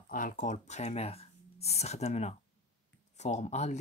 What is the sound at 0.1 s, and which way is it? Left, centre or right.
Speech, left.